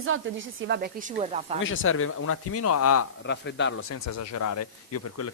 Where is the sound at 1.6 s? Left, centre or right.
Left.